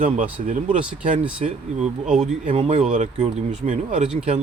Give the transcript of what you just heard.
Bahsedelim. Burası kendisi bu Audi MMI olarak gördüğümüz menü. Aracın kendi